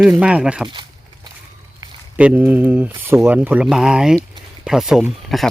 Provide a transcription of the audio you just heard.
รื่นมากนะครับ เป็นสวนผลไม้ผสมนะครับ